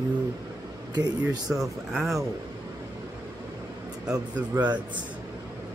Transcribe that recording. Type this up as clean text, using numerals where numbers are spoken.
You get yourself out of the rut.